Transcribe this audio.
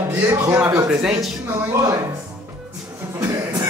Vamos lá ver o presente? Não, hein, mano?